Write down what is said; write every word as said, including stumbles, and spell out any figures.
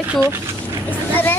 شو؟ اشتريت.